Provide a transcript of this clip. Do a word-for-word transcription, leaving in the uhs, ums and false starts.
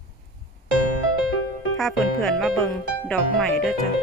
พาเพื่อนๆมาเบิงดอกไม้ด้วยจ้ะ